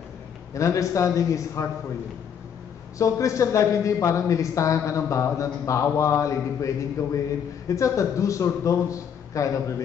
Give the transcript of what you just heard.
And understanding His heart for you. So, Christian life, hindi parang may listahan ka ng bawal, hindi pwedeng gawin. It's not a do's or don'ts kind of religion.